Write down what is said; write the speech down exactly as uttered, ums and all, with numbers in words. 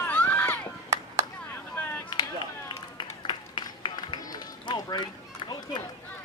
Stand the back, stand the back. Come on, Brady. Go to him.